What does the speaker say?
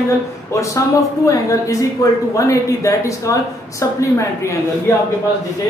Angle और sum of two angle is equal to 180, that is called supplementary angle. ये आपके पास detail.